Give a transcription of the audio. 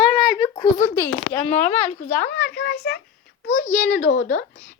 Normal bir kuzu değil. Yani normal kuzu ama arkadaşlar bu yeni doğdu.